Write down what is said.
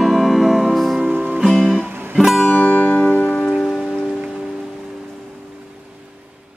(no speech)